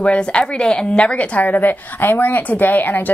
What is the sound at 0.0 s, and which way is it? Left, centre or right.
A woman's voice, left.